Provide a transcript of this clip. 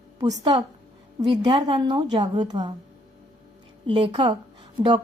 पुस्तक विद्यार्थ्यांनो जागृत व्हा. लेखक डॉ.